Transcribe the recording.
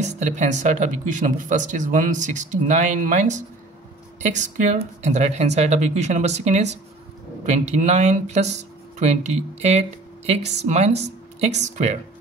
The left hand side of equation number first is 169 minus x square, and the right hand side of equation number second is 29 plus 28x minus x square.